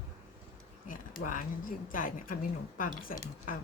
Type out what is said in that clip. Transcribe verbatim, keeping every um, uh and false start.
เนี่ยหวานชื่นใจเนี่ยใครมีขนมปังใส่ขนมปัง